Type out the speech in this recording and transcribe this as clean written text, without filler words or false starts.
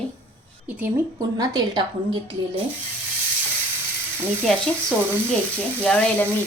इथे मी पुन्हा तेल टाकून घेतलेलं आहे आणि इथे असे सोडून घ्यायचे. यावेळेला मी.